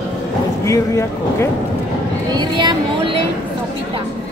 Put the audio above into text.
¿Es birria con qué? Birria, mole, sopita.